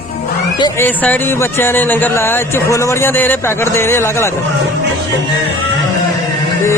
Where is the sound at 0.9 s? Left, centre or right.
Centre.